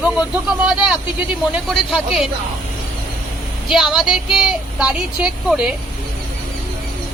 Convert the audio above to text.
এবং অধ্যক্ষ মহোদয়, আপনি যদি মনে করে থাকেন যে আমাদেরকে গাড়ি চেক করে।